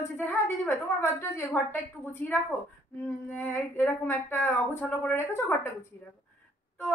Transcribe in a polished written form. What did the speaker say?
বলছে যে হ্যাঁ দিদিভাই তোমার বার্থডে আজকে, ঘরটা একটু গুছিয়ে রাখো, এরকম একটা অগোছালো করে রেখেছো, ঘরটা গুছিয়ে রাখো। তো।